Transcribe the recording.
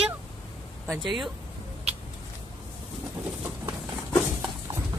Yuk, baca yuk.